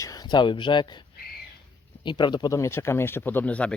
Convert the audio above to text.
cały brzeg i prawdopodobnie czeka mnie jeszcze podobny zabieg.